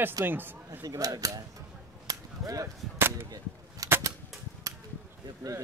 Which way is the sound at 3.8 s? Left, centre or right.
Right.